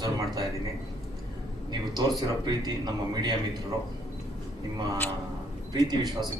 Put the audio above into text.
ಮಾಡ್ತಾ ಇದ್ದೀನಿ. ನೀವು ತೋರಿಸಿರೋ ಪ್ರೀತಿ, ನಮ್ಮ ಮೀಡಿಯಾ ಮಿತ್ರರು, ನಿಮ್ಮ ಪ್ರೀತಿ ವಿಶ್ವಾಸಕ್ಕೆ.